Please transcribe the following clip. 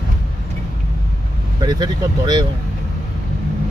Periférico Toreo.